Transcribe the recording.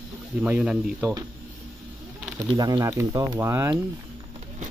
Lima yun nandito. So bilangin natin to. 1,